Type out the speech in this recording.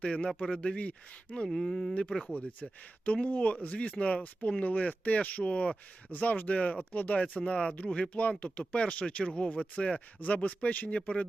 На передовій, ну, не приходиться. Тому, звісно, вспомнили те, що завжди відкладається на другий план. Тобто перше чергове — це забезпечення передової.